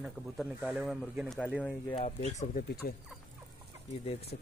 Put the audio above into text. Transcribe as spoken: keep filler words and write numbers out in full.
कबूतर निकाले हुए हैं, मुर्गे निकाले हुए हैं, ये आप देख सकते हैं पीछे, ये देख सकते।